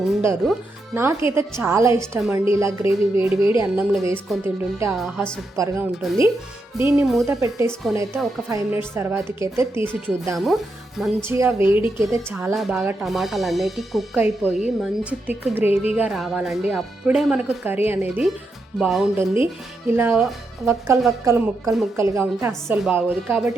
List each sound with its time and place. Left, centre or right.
0.1 s speech: centre
15.7 s a woman's voice: left
16.0 s speech: centre